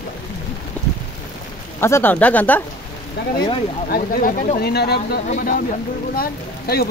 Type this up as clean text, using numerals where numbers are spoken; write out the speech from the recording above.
Asa ta? Dagan ta? Dagan. Ay, sanina ra. Sayo.